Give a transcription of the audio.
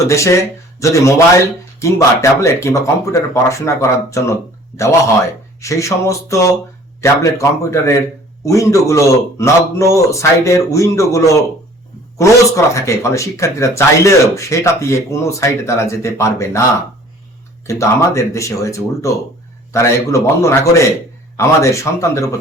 দেশে যদি মোবাইল কিংবা ট্যাবলেট কিংবা কম্পিউটারে পড়াশোনা করার জন্য দেওয়া হয়, সেই সমস্ত ট্যাবলেট কম্পিউটারের উইন্ডোগুলো, নগ্ন সাইডের উইন্ডোগুলো ক্লোজ করা থাকে, ফলে শিক্ষার্থীরা চাইলেও সেটা দিয়ে কোনো সাইডে তারা যেতে পারবে না। কিন্তু আমাদের দেশে হয়েছে উল্টো, তারা এগুলো বন্ধ না করে আমাদের সন্তানদের উপর।